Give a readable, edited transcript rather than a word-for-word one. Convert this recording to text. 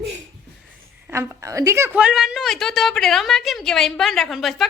આમ દીકા, ખોલવાનું ન હોય તો આપણે રમા કેમ કહેવાય? એમ બંધ રાખવાનું બસ.